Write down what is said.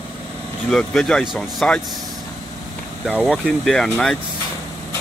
Julius Berger is on site. They are working day and night.